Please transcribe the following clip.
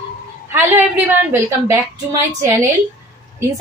Hello everyone, welcome back to my channel.